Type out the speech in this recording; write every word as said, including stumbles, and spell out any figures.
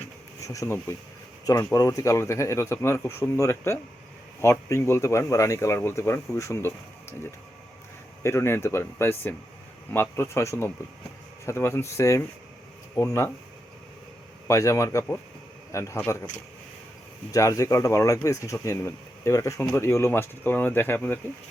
ছশো নব্বই। চলেন পরবর্তী কালার দেখেন। এটা হচ্ছে আপনার খুব সুন্দর একটা হট পিঙ্ক বলতে পারেন বা রানী কালার বলতে পারেন, খুবই সুন্দর। এই যেটা, এটাও নিয়ে নিতে পারেন, প্রাইস সেম, মাত্র ছয়শো নব্বই। সাথে পাচ্ছেন সেম ওড়না, পায়জামার কাপড় অ্যান্ড হাতার কাপড়। যার যে কালারটা ভালো লাগবে স্ক্রিনশট নিয়ে নেবেন। এবার একটা সুন্দর yellow mustard colour দেখায় আপনাদেরকে।